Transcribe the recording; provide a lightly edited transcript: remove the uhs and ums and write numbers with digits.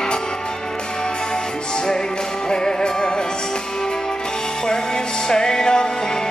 You say your prayers when you say nothing.